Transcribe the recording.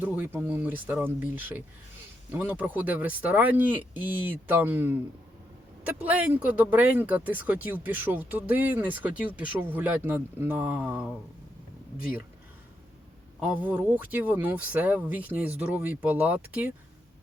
Другий, по-моєму, ресторан більший. Воно проходить в ресторані, і там тепленько, добренько, ти схотів — пішов туди, не схотів — пішов гулять на двір. А в Ворохті воно все в їхній здоровій палатці.